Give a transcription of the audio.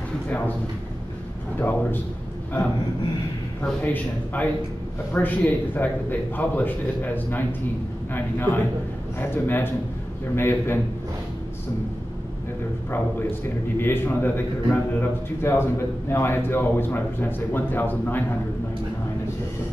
$2,000 per patient. I appreciate the fact that they published it as $1,999. I have to imagine there may have been some, there's probably a standard deviation on that. They could have rounded it up to 2,000, but now I have to always, when I present, say 1,999 instead of